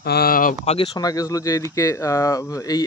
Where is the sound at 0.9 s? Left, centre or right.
Left.